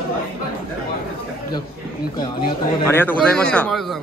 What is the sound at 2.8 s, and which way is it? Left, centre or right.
Speech, centre.